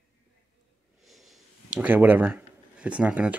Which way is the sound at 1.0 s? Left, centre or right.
Centre.